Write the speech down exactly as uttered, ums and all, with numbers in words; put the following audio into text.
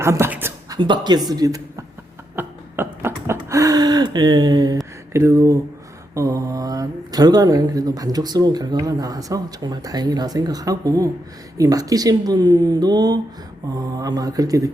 안 받, 안 받겠습니다. 예, 그래도 어, 결과는 그래도 만족스러운 결과가 나와서 정말 다행이라 생각하고, 이 맡기신 분도 어, 아마 그렇게.